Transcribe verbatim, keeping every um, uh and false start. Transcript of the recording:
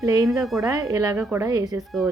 ప్లెయిన్గా కూడా ఇలాగ కూడా వేసేసుకోవచ్చు.